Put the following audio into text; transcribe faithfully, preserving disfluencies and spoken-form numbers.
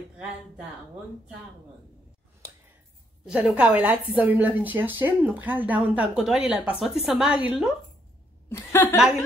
Pral downtown. Jan nou ka wè la, ti zanmi m lan vin chèche m, nou pral downtown. Kote w ale la, pa soti san mari l, non? Mari.